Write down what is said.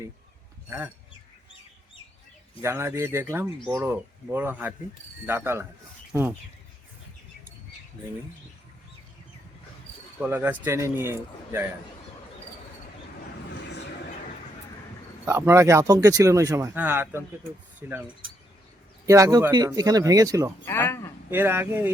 হ্যাঁ, জানলা দিয়ে দেখলাম বড় বড় হাতি, দাঁতাল হাতি। ভেঙে কলা গাছ টেনে নিয়ে যায় আর কি। তা আপনারা কি আতঙ্কে ছিলেন ওই সময়? হ্যাঁ, আতঙ্কে তো ছিলাম। এর আগেও কি খুব আতঙ্ক। এখানে ভেঙেছিল? এর আগে।